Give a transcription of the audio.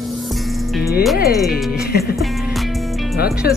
Yay! Raksha.